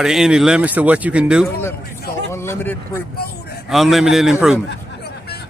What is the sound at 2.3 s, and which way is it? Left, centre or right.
Speech, centre.